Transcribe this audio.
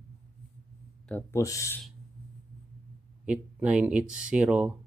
Tapos 8980.